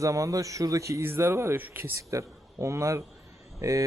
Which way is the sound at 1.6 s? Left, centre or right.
Right.